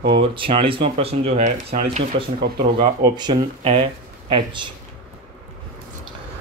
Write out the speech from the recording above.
और 46वां प्रश्न जो है, 46वें प्रश्न का उत्तर होगा option A H.